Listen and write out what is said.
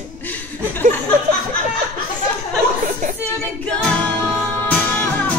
Sur mes gants.